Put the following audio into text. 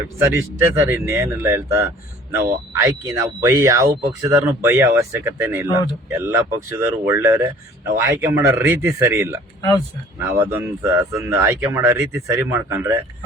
Sir ಇಷ್ಟೇ sir, ಇನ್ನೇನಿಲ್ಲ ಹೇಳ್ತಾ. ನಾವು ಆಯ್ಕೆ, ನಾವು ಯಾವ ಪಕ್ಷದವ್ರನ್ನು ಬೈಯೋ ಅವಶ್ಯಕತೆನೇ ಇಲ್ಲ. ಎಲ್ಲ ಪಕ್ಷದವರು ಒಳ್ಳೆಯವರೇ. ನಾವು ಆಯ್ಕೆ ಮಾಡೋ ರೀತಿ ಸರಿ ಇಲ್ಲ. ಹೌದು ಸರ್. ನಾವು ಅದೊಂದು ಆಯ್ಕೆ ಮಾಡೋ ರೀತಿ ಸರಿ ಮಾಡ್ಕೊಂಡ್ರೆ.